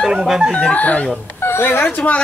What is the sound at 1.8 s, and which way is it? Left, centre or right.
Speech, left.